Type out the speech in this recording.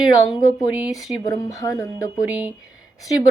Rangapuri, Shri Brahmanandapuri, Shri.